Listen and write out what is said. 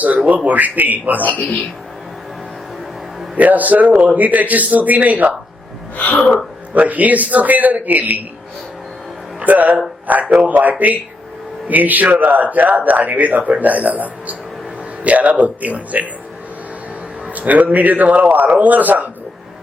सर्व गोष्टी म्हणा, या सर्व ही त्याची स्तुती नाही का? मग ही स्तुती जर केली तर ऑटोमॅटिक ईश्वराच्या जाणीवेत आपण जायला लागतो. याला भक्ती म्हटलेलं आहे. म्हणून मी जे तुम्हाला वारंवार सांगतो.